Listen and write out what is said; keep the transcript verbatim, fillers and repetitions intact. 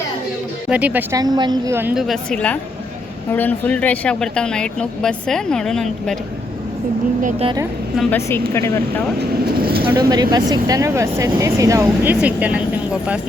ಬರ್ರಿ, bus stand ಬಂದ್ವಿ, ಒಂದು ಬಸ್ ಇಲ್ಲ. ನೋಡೋಣ, ಫುಲ್ ರಶ್ ಆಗಿ ಬರ್ತಾವೆ ನೈಟ್ನು ಬಸ್. ನೋಡೋಣ ಅಂತ ಬರ್ರಿ. ಫುಲ್ ಅದಾರ. ನಮ್ಮ ಬಸ್ ಈ ಕಡೆ ಬರ್ತಾವ. ನೋಡೋಣ ಬರ್ರಿ, ಬಸ್ ಸಿಗ್ತಾನೆ, ಬಸ್ ಐತಿ, ಸೀದಾ ಹೋಗಿ ಸಿಗ್ತಾನಂತ ನಿಮ್ಗೆ ವಾಪಸ್.